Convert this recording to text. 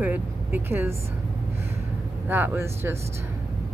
Because that was just.